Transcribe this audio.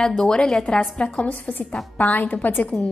Ali atrás pra como se fosse tapar, então pode ser com